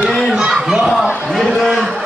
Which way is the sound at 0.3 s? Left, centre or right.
Centre.